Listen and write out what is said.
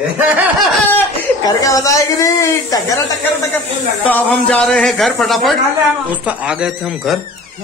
करके बताएगी नहीं, टक्कर टक्कर टक्कर। तो अब हम जा रहे हैं घर फटाफट। दोस्तों आ गए थे हम घर।